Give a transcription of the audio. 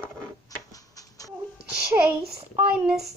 Oh, Chase, I miss